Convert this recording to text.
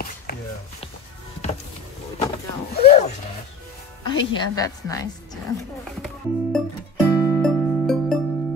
Yeah. That was nice. Oh, yeah, that's nice too.